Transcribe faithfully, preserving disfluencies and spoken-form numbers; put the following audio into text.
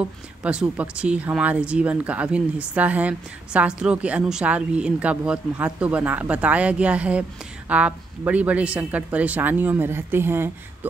पशु पक्षी हमारे जीवन का अभिन्न हिस्सा हैं। शास्त्रों के अनुसार भी इनका बहुत महत्व बना बताया गया है। आप बड़ी बड़े संकट परेशानियों में रहते हैं तो।